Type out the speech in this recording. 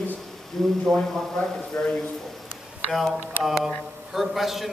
Do join Muckrack, it's very useful. Now, her question